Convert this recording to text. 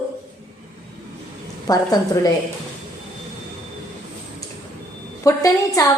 పరతంత్రులే. పుట్టని చావ.